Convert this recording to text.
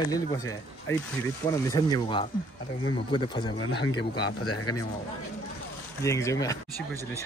ꯂꯤꯠꯂꯤ ꯄꯣꯠꯁꯦ ꯑꯩ ꯁꯤꯗꯩ ꯄꯣꯠ ꯑꯃ ꯂꯤꯠꯁꯟꯒꯦꯕꯀꯣ. ꯑꯗꯣ ꯃꯣꯏ ꯃꯄꯨꯗ ꯐꯖꯕ꯭ꯔꯅ ꯍꯪꯒꯦꯕꯀꯣ. ꯐꯖꯩ ꯍꯥꯏꯔꯛꯀꯅꯤ ꯌꯦꯡꯉꯣ. ꯌꯦꯡꯁꯦ ꯃꯌꯥꯝ. ꯁꯤ ꯐꯨꯔꯤꯠꯁꯦ.